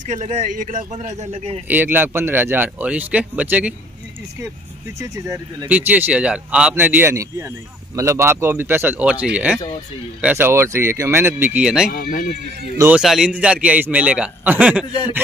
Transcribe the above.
इसके लगे 1,15,000 लगे। 1,15,000। और इसके बच्चे की? इसके 85,000 रुपये लगे। 85,000। आपने दिया नहीं? दिया नहीं। मतलब आपको अभी पैसा और चाहिए है? पैसा और चाहिए। पैसा और चाहिए, क्यों मेहनत भी की है नहीं? हाँ, मेहनत भी की है। 2 साल इंतजार किया इस मेले का। इंतजार।